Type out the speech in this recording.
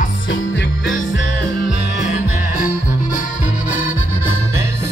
Piękne zielone.